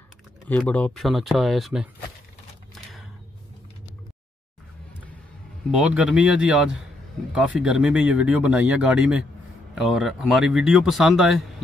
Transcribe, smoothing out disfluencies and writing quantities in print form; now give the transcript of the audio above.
ये बड़ा ऑप्शन अच्छा है इसमें। बहुत गर्मी है जी आज, काफ़ी गर्मी में ये वीडियो बनाई है गाड़ी में। और हमारी वीडियो पसंद आए।